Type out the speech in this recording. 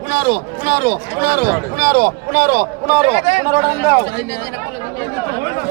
15 15 15 15 15 15 15 টান দাও।